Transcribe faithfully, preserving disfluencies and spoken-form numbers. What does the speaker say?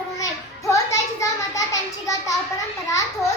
उमेद. थोर त्या जिजामाता, त्यांची गाथा परंपरा थोर.